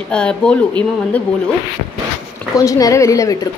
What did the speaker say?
போலு, இவன் வந்து போலு கொஞ்ச நேரம் வெளியில் விட்டுருக்கோம்.